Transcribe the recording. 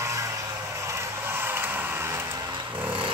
(no speech)